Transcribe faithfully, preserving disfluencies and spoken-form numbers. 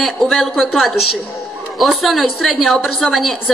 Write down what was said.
U Velikoj Kladuši. Osnovno i srednje obrazovanje.